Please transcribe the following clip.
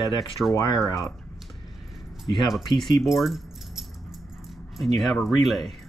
That extra wire out. You have a PC board and you have a relay.